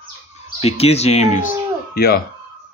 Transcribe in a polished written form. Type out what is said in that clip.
Piquis gêmeos. E ó.